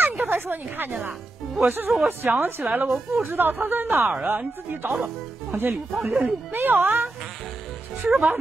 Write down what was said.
你刚才说你看见了。我是说我想起来了，我不知道它在哪儿啊，你自己找找。房间里，房间里。没有啊。吃饭。